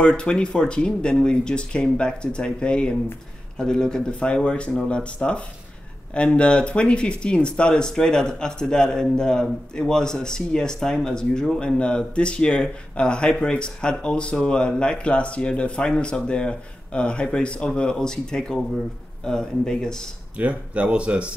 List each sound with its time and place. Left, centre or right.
0.0 s speech: centre
20.3 s speech: right